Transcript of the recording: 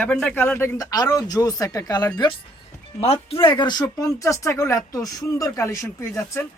Lavender কালারটা কিন্তু আরো জোস একটা কালার ভিউয়ার্স। মাত্র 1150 টাকা হলে এত সুন্দর কালেকশন পেয়ে যাচ্ছেন।